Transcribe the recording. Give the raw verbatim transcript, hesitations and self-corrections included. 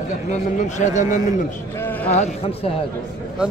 ما منهمش، هذا ما منهمش. هاد الخمسة هادو.